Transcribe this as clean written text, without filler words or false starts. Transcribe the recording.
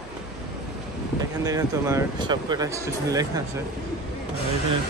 এখান থেকে তোমার সবকটা স্টেশন লেখা আছে। আর এখানে।